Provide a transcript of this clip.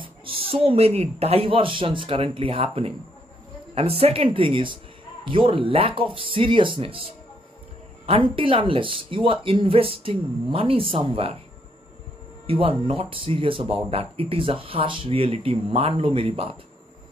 So many diversions currently happening. And the second thing is your lack of seriousness. Until unless you are investing money somewhere, you are not serious about that. It is a harsh reality. मान लो मेरी बात।